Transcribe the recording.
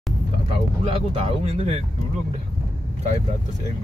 Tak tahu pula, aku tahu macam tu dari dulu aku dah try beratus MB.